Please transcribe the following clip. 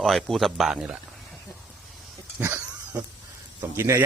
อ้อยภูทับบากนี่แหละ ต้องกินเนื้อ